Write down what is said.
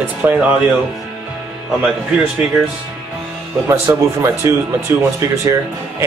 It's playing audio on my computer speakers with my subwoofer, my two 1 speakers here.